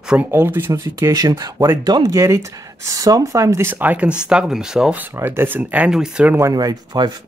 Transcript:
From all this notification. What I don't get it, sometimes these icons stuck themselves, right? That's an Android 13 One UI 5.